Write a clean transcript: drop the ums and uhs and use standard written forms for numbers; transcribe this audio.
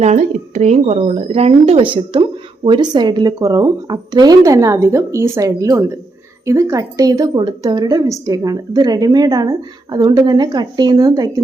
ഇത്രയും കുറവുള്ളത്. രണ്ട് വശത്തും ഒരു സൈഡിൽ കുറവും അത്രയും തന്നെ അധികം ഈ സൈഡിലും ഉണ്ട്. ഇത് കട്ട് ചെയ്ത് കൊടുത്തവരുടെ മിസ്റ്റേക്കാണ്. ഇത് റെഡിമെയ്ഡാണ്, അതുകൊണ്ട് തന്നെ കട്ട് ചെയ്യുന്നതും തയ്ക്കുന്നതും.